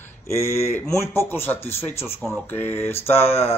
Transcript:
Muy poco satisfechos con lo que está